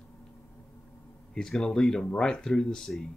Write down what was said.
He's going to lead them right through the sea.